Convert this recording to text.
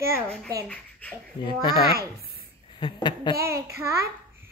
Go, then it flies. Then it caught.